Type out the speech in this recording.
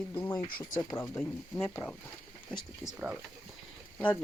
Думають, що це правда. Ні, неправда. Ось такі справи. Ладно.